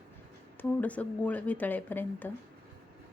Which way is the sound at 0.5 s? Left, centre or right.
Centre.